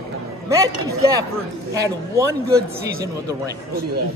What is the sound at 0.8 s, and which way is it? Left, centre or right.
Speech, centre.